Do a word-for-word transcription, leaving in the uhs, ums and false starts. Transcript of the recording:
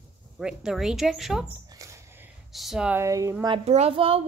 Re- the Reject Shop. So my brother